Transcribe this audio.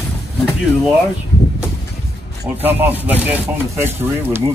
The fuselage will come off like that from the factory. We'll move.